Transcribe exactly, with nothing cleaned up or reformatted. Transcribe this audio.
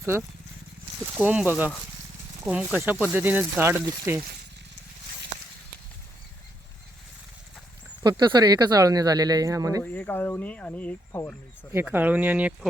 कोंब बघा, कोंब कशा पद्धतीने झाड दिसते. फक्त सर एकच आळवणी झालेली आहे ह्यामध्ये? हो, एक आळवणी आणि एक फवारणी सर. एक आळवणी आणि एक.